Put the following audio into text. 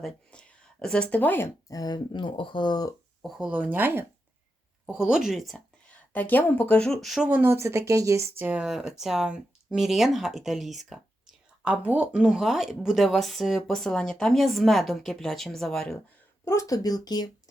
Застиває, ну, охолоняє, охолоджується. Так я вам покажу, що воно це таке є, ця міренга італійська. Або нуга, буде у вас посилання, там я з медом киплячим заварювала. Просто білки.